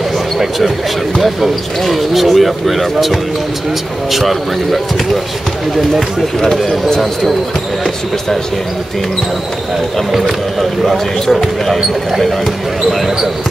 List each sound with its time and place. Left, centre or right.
1.8 s speech: centre
6.4 s speech: centre
10.1 s speech: centre